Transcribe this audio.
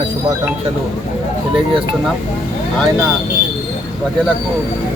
శుభాకాంక్షలు తెలియజేస్తున్నాం. ఆయన ప్రజలకు